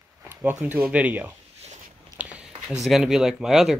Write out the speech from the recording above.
Welcome to a video. This is going to be like my other